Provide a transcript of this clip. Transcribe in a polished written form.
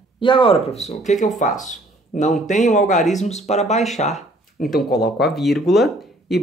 E agora, professor, o que que eu faço? Não tenho algarismos para baixar. Então, coloco a vírgula e